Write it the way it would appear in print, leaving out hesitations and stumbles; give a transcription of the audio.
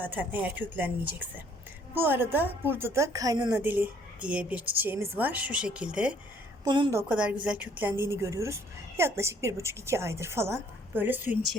Zaten eğer köklenmeyecekse. Bu arada burada da kaynana dili diye bir çiçeğimiz var. Şu şekilde. Bunun da o kadar güzel köklendiğini görüyoruz. Yaklaşık 1,5-2 aydır falan böyle suyun içerisinde.